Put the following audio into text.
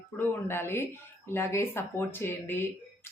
ఎప్పుడూ ఉండాలి. ఇలాగే సపోర్ట్ చేయండి.